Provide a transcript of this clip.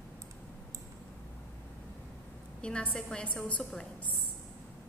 E na sequência os suplentes.